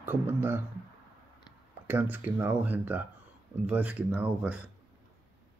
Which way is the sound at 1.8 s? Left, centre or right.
Centre.